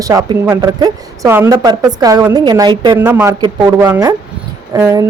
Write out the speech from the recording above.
Shopping பண்ணுறதுக்கு. So அந்த பர்பஸ்க்காக வந்து இங்கே நைட் டைம் தான் மார்க்கெட் போடுவாங்க.